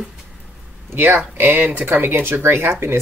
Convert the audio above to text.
Yeah, and to come against your great happiness.